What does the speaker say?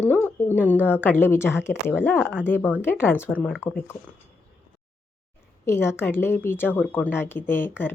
ಇನ್ನೊಂದು ಕಡಲೆ ಬೀಜ ಹಾಕಿರ್ತೀವಲ್ಲ, ಅದೇ ಬೌಲ್ಗೆ ಟ್ರಾನ್ಸ್ಫರ್ ಮಾಡ್ಕೋಬೇಕು. ಈಗ ಕಡಲೆ ಬೀಜ ಹುರ್ಕೊಂಡಾಗಿದೆ.